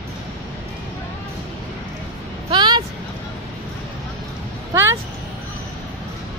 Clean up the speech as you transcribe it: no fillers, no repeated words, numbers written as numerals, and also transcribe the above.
Fast! Fast!